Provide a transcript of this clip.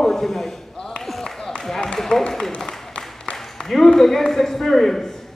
Tonight? That's the question. Youth against experience.